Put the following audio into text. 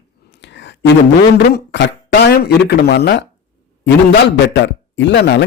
இது மூன்றும் கட்டாயம் இருக்கணுமான்னா இருந்தால் பெட்டர், இல்லைனாலும்.